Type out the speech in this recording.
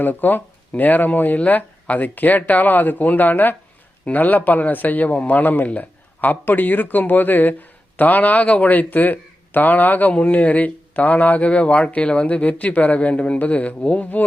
நேரமும் இல்லை, அதை கேட்டாலும் அதுக்கு உண்டான நல்ல பலனை செய்யவும் மனம் இல்லை. அப்படி இருக்கும்போது தானாக உழைத்து தானாக முன்னேறி தானாகவே வாழ்க்கையில் வெற்றி பெற வேண்டும் என்பது ஒவ்வொரு.